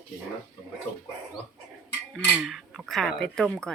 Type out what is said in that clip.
กินเนาะ ลงไปต้มก่อนเนาะ เอาข่าไปต้มก่อน